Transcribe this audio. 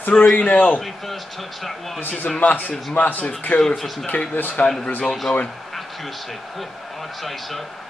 3-0. This is a massive, massive coup if we can keep this kind of result going. Accuracy, oh, I'd say so.